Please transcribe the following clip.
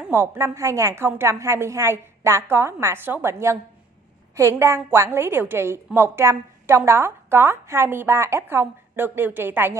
1 năm 2022 đã có mã số bệnh nhân. Hiện đang quản lý điều trị 100, trong đó có 23 F0 được điều trị tại nhà.